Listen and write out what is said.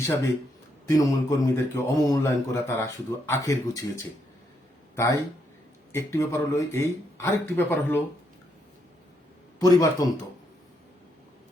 হিসাবে তৃণমূল কর্মীদেরকে অবমূল্যায়ন করে তারা শুধু আখের গুছিয়েছে। তাই একটি ব্যাপার হলো এই, আরেকটি ব্যাপার হলো পরিবারতন্ত্র।